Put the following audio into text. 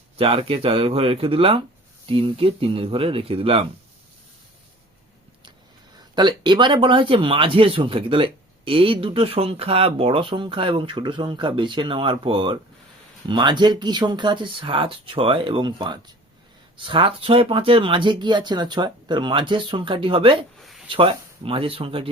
4কে 4-এর ঘরে রেখে দিলাম, 3কে 3-এর ঘরে রেখে দিলাম। তাহলে এবারে বলা হয়েছে মাঝের সংখ্যা কি। তাহলে এই দুটো সংখ্যা, বড় সংখ্যা এবং ছোট সংখ্যা বেছে নেওয়ার পর মাঝের কি সংখ্যা আছে? 7, 6 এবং 5। 7, 6, 5-এর মাঝে কি আছে না 6। তার মাঝের সংখ্যাটি হবে 6। মাঝের সংখ্যাটি।